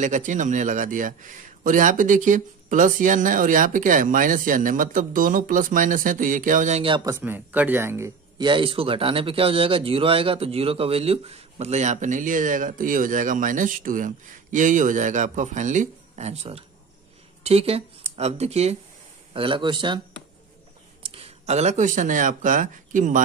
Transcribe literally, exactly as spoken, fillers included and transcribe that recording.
का चिन्ह हमने लगा दिया। और यहाँ पे देखिए प्लस एन है और यहाँ पे क्या है माइनस एन है, मतलब दोनों प्लस माइनस है तो ये क्या हो जाएंगे आपस में कट जाएंगे, या इसको घटाने पे क्या हो जाएगा जीरो आएगा, तो जीरो का वैल्यू मतलब यहाँ पे नहीं लिया जाएगा, तो ये हो जाएगा minus two M, यही हो जाएगा आपका फाइनली आंसर। ठीक है, अब देखिए अगला क्वेश्चन, अगला क्वेश्चन है आपका कि।